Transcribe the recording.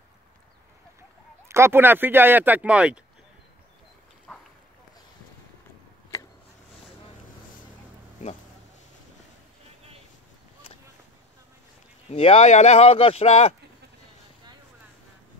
Kapunál figyeljetek majd! Na. Jaj, ne hallgass rá!